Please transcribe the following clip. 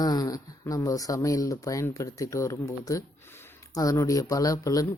நம்ம சமையலில் பயன்படுத்திட்டு வரும்போது அதனுடைய பலாப்பலன்.